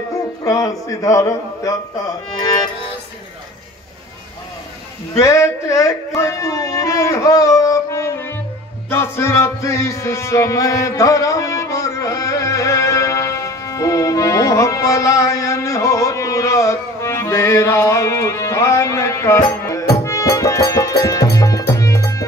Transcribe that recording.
तो प्राण सिधारा जाता है। बेटे को दूर हो अब दशरथ इस समय धर्म पर है। ओ मोह पलायन हो तुरंत मेरा उत्थान कर।